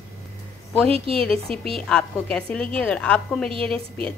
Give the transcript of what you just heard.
पोहे की ये रेसिपी आपको कैसी लगी? अगर आपको मेरी ये रेसिपी